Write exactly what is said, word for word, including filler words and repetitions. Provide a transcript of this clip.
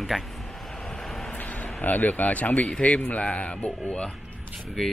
Cảnh à, được trang bị thêm là bộ ghế.